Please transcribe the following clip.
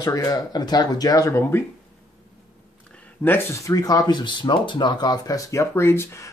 Sorry, an attack with Jazz or Bumblebee. Next is 3 copies of Smelt to knock off pesky upgrades.